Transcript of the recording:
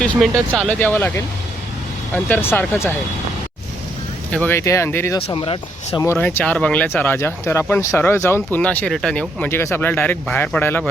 30 मिनटं चालत यावं लागेल, अंतर सारखंच आहे. हे बघा, इथे आहे अंधेरीचा सम्राट, समोर आहे चार बंगल्याचा राजा. तर आपण सरळ जाऊन पुन्हा असे रिटर्न येऊ, म्हणजे कसं आपल्याला डायरेक्ट बाहेर पडायला.